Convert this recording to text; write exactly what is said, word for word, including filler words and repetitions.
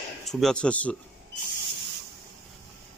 出标测试。